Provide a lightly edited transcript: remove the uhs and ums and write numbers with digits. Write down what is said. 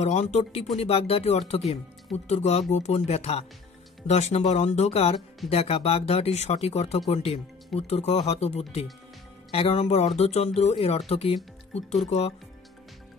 অন্তর্টিপনি বাগধারাটির অর্থ কি? উত্তর গ গোপন ব্যথা। 10 নম্বর অন্ধকার দেখা বাগধারাটির সঠিক অর্থ কোনটি? উত্তর ক হতবুদ্ধি। 11 নম্বর অর্ধচন্দ্র এর অর্থ কি? উত্তর ক।